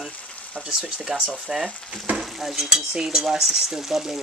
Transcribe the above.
I've just switched the gas off there. As you can see, the rice is still bubbling.